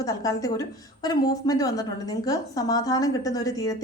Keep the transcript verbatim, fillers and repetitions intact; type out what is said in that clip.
തൽക്കാലത്തേക്ക് ഒരു ഒരു മൂവ്മെൻറ്റ് വന്നിട്ടുണ്ട്. നിങ്ങൾക്ക് സമാധാനം കിട്ടുന്ന ഒരു തീരത്തെ.